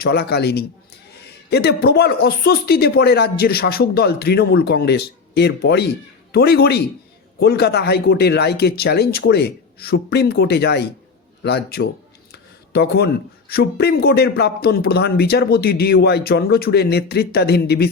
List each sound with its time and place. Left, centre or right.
0.0 s a man's voice: left
12.3 s a sound: left
13.5 s speech: left